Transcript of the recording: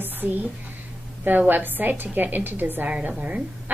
See the website to get into Desire2Learn.